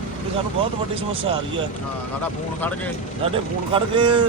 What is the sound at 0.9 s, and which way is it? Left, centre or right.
Speech, centre.